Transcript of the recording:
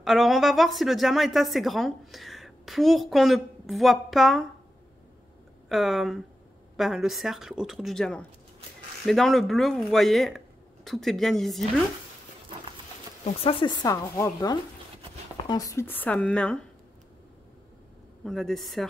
Alors, on va voir si le diamant est assez grand pour qu'on ne voit pas le cercle autour du diamant. Mais dans le bleu, vous voyez, tout est bien lisible. Donc ça, c'est sa robe. Ensuite, sa main. On a des cercles.